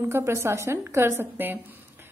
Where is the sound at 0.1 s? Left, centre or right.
Right.